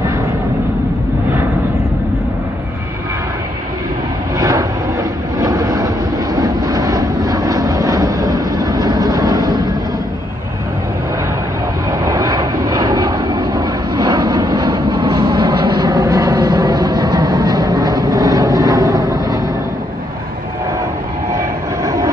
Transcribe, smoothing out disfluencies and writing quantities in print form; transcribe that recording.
(no speech)